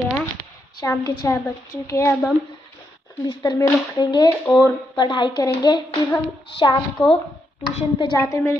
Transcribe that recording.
शाम के 6 बज चुके हैं। अब हम बिस्तर में लौटेंगे और पढ़ाई करेंगे। फिर हम शाम को ट्यूशन पे जाते हैं। मेरे।